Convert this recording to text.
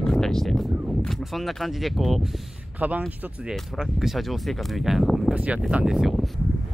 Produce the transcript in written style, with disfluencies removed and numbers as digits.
買ったりして、そんな感じでこうカバン一つでトラック車上生活みたいなのを昔やってたんですよ。